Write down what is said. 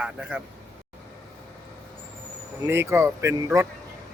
าทนะครับ ตรงนี้ก็เป็นรถ